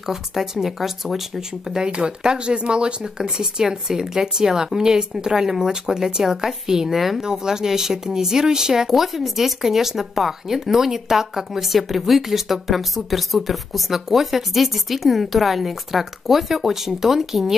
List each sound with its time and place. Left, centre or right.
0.1 s speech: centre
1.8 s speech: right
6.9 s speech: centre
7.2 s speech: right
8.9 s speech: centre